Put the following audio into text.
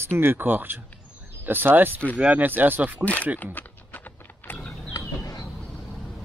Gekocht. Das heißt, wir werden jetzt erstmal frühstücken.